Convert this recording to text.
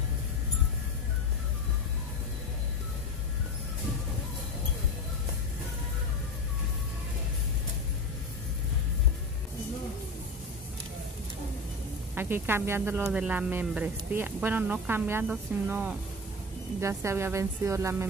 Aquí cambiando lo de la membresía. Bueno, no cambiando, sino ya se había vencido la membresía.